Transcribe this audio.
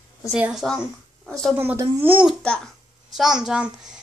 Så sier jeg sånn. Og det står på en måte mot deg. Sånn, sånn.